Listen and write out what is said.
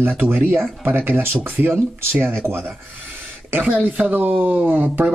La tubería para que la succión sea adecuada. He realizado pruebas.